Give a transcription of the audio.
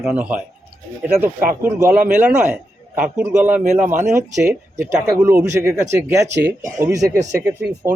হয়। এটা তো কাকুর গলা মেলা নয়। কাকুর গলা মেলা মানে হচ্ছে যে টাকাগুলো অভিষেকের কাছে গেছে, অভিষেকের সেক্রেটারি ফোন।